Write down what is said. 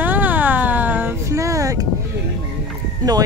Love, look. No,